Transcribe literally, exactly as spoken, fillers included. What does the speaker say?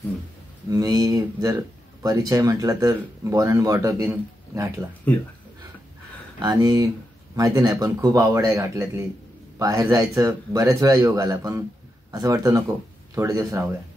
मी जर परिचय म्हटला तर born and brought up in Ghatla आणि माहिती नाही, पण खूप आवड आहे घाटल्यातली. बाहेर जायचं बऱ्याच वेळा योग आला, पण असं वाटतं नको, थोडे दिवस राहूया.